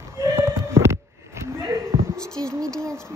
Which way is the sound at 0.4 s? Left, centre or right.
Right.